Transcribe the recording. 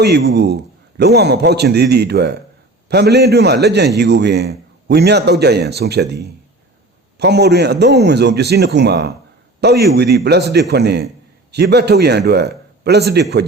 ရေဘူးကိုလုံးဝမဖောက်ချင်သေးသည့်အတွက်ဖန်ပုလင်းအတွင်းမှလက်ကျန်ရေကိုပင်ဝေမျှသောက်ကြရန်ဆုံးဖြတ်သည်။ဖောင်ပေါ်တွင်အသုံးဝင်ဆုံးပစ္စည်းနှစ်ခုမှာသောက်ရေဝေသည့်ပလတ်စတစ်ခွက်နှင့်ရေပက်ထုတ်ရန်အတွက်ပလတ်စတစ်ခွက်။